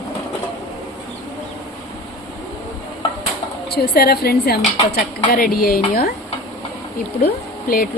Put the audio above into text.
చూసారా ఫ్రెండ్స్, ఎంత చక్కగా రెడీ అయినాయో. ఇప్పుడు ప్లేట్లో.